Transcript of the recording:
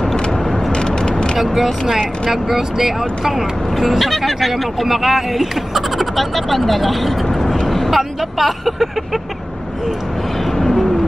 Nag-girls night, nag-girls day out ka nga. Sasakyan ka naman kumakain. Panda-panda lang. Panda pa.